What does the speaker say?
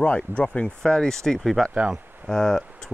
Right, dropping fairly steeply back down.